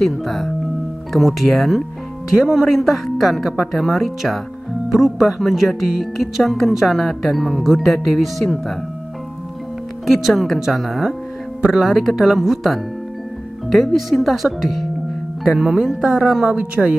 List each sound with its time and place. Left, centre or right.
0.0 s speech: centre
10.0 s speech: centre
11.9 s speech: centre
16.5 s speech: right